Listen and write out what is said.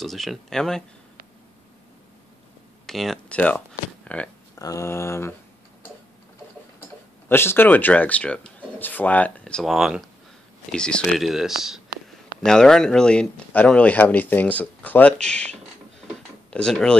Resolution. Am I? Can't tell. Alright. Let's just go to a drag strip. It's flat, it's long. Easiest way to do this. Now there aren't really, I don't really have any things. Clutch doesn't really